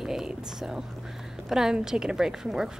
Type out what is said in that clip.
8, so. But I'm taking a break from work.